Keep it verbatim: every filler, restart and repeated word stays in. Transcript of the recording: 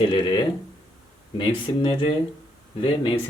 Mevsimleri ve mevsim.